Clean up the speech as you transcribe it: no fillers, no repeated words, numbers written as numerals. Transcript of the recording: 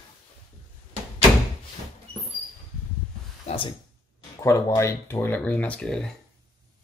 That's quite a wide toilet room, that's good.